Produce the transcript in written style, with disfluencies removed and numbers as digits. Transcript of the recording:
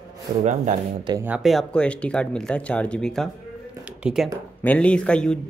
Programme डालने होते हैं। यहाँ पे आपको SD card मिलता है 4 GB का, ठीक है। मेनली इसका यूज।